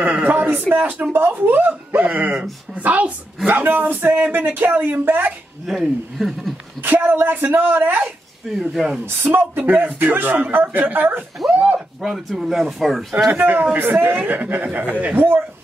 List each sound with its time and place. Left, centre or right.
0.0 s a sound: right
1.1 s speech: right
5.8 s speech: centre
6.8 s speech: right
8.5 s speech: centre
9.0 s speech: right
11.5 s speech: right
12.0 s speech: centre
13.3 s speech: right
15.1 s speech: right